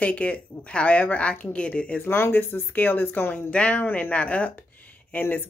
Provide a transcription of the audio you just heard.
Take it however I can get it. As long as the scale is going down and not up, and it's